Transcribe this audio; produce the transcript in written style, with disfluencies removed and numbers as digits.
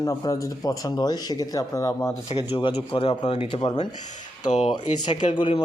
আপনারা যদি পছন্দ হয় সেক্ষেত্রে আপনারা আমাদের থেকে যোগাযোগ করে আপনারা নিতে পারবেন। তো এই সাইকেলগুলির।